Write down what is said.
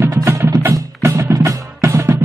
(no speech)